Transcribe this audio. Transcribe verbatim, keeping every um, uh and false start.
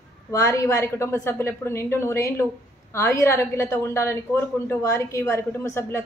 వారి వారి కుటుంబ సభ్యులు ఎప్పుడు నిండు నూరేండ్లు ఆయురారోగ్యాలతో ఉండాలని కోరుకుంటూ వారికి వారి కుటుంబ సభ్యులకు.